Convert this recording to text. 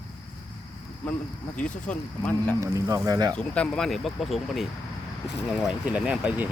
มันสิอยู่โซนประมาณนี้ล่ะ อันนี้ลอกแล้วแล้ว สูงต่ำประมาณนี้ บ่สูงปานนี้ ง่อยๆ จังซี่ล่ะ แนมไปสิ